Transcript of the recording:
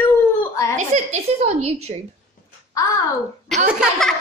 This is on YouTube. Oh. Okay.